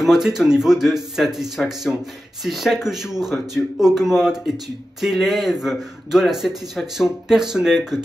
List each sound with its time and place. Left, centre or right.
0.0 s a man's voice: centre